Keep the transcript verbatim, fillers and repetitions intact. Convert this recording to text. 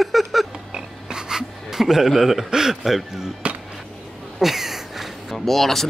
Nein, nein, nein. Halt diese. Boah, das sind